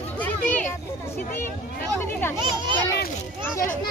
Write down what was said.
স্মৃতি, স্মৃতি।